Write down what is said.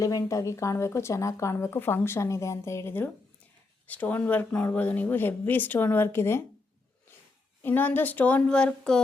ಎಲಿಗೆಂಟಾಗಿ ಕಾಣಬೇಕು, ಚೆನ್ನಾಗಿ ಕಾಣಬೇಕು, ಫಂಕ್ಷನ್ ಇದೆ ಅಂತ ಹೇಳಿದರು. ಸ್ಟೋನ್ ವರ್ಕ್ ನೋಡ್ಬೋದು ನೀವು, heavy stone work ಇದೆ. ಇನ್ನೊಂದು ಸ್ಟೋನ್ ವರ್ಕ್.